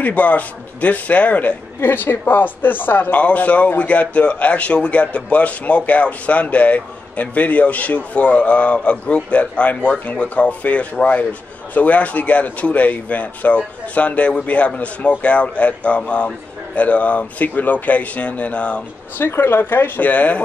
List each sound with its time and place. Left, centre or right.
0.0 s speech: left
1.8 s speech: left; by 18.8 s centre
19.1 s speech: left
20.1 s speech: left